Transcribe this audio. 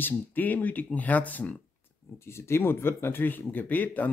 Diesem demütigen Herzen, und diese Demut wird natürlich im Gebet dann